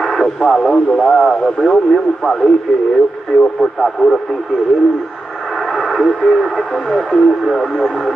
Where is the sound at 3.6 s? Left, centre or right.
Centre.